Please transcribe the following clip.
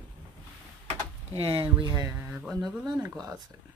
And we have another linen closet.